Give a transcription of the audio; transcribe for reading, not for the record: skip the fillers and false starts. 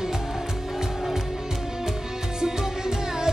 Som om jeg.